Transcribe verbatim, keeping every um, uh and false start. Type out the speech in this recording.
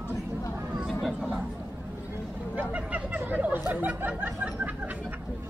Nicht mehr Verlag.